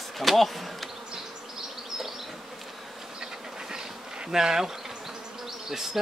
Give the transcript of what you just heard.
Come off. Now, the